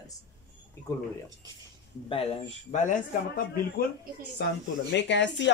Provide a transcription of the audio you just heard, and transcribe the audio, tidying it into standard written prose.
Equilibrium, balance, balance का मतलब बिल्कुल संतुलन। एक ऐसी।